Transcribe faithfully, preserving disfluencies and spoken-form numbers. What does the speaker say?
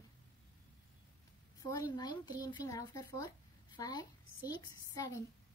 Four in mind, three in finger. After four, five, six, seven.